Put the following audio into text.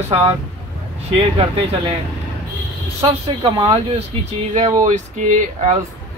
साथ शेयर करते चलें। सबसे कमाल जो इसकी चीज़ है वो इसकी।